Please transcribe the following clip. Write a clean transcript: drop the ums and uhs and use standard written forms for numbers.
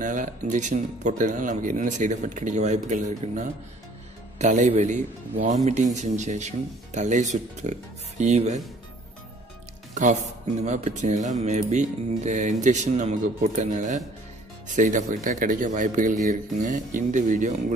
Injection போட்டதுனால நமக்கு என்னென்ன சைடு எஃபெக்ட் கிடைக்க வாய்ப்புகள் இருக்குன்னா, தலைவலி, வாமிட்டிங் சென்சேஷன், தலை சுற்று, ஃபீவர், காஃப், இந்த மாதிரி பிரச்சனைலாம் மேபி இந்த இன்ஜெக்ஷன் நமக்கு போட்டதுனால சைடு எஃபெக்டாக கிடைக்க வாய்ப்புகள் இருக்குங்க. இந்த வீடியோ உங்களுக்கு.